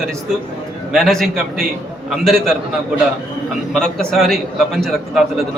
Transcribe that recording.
నమస్కరిస్తూ managing committee అందరి తరఫున కూడా మరొక్కసారి ప్రపంచ రక్తదాతల.